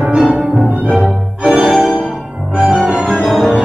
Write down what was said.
(no speech)